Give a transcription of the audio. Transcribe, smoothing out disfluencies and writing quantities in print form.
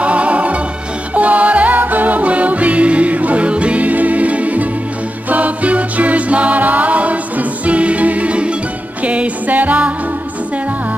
Whatever will be, will be. The future's not ours to see. Que sera, sera.